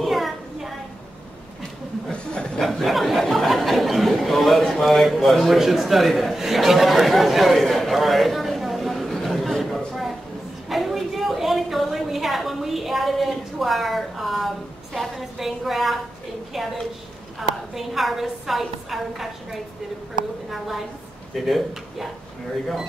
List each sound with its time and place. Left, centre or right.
0.0 s a sound: centre
2.1 s chuckle: left
2.6 s a sound: centre
15.1 s a woman's voice: centre
17.4 s a woman's voice: centre
20.5 s a woman's voice: centre